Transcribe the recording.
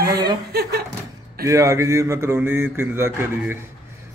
ये आ गई जी मैकरोनी किंजा के लिए।